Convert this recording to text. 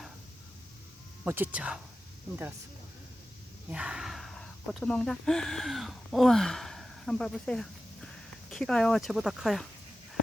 멋지죠? 힘들었어. 이야, 고추 농장. 우와, 한번 봐보세요. 키가요, 저보다 커요.